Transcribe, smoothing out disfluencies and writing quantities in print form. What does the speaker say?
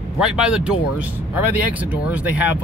Right by the doors, right by the exit doors, they have